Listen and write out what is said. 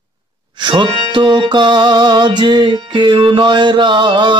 সত্য কাজে কেউ নয়।